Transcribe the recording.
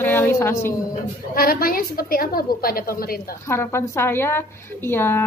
Realisasi. Harapannya seperti apa, Bu, pada pemerintah? Harapan saya ya.